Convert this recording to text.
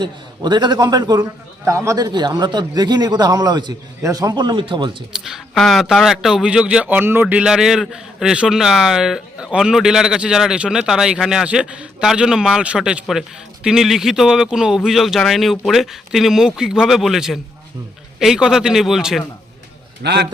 ওদের কাছে কমপ্লেন করুন। তা আমাদেরকে, আমরা তো দেখিনি কোথাও হামলা হয়েছে, এরা সম্পূর্ণ মিথ্যা বলছে। তার একটা অভিযোগ যে অন্য ডিলারের রেশন, অন্য ডিলারের কাছে যারা রেশন নেয় তারা এখানে আসে, তার জন্য মাল শর্টেজ পড়ে। তিনি লিখিতভাবে কোনো অভিযোগ জানায়নি উপরে, তিনি মৌখিকভাবে বলেছেন, এই কথা তিনি বলছেন। না।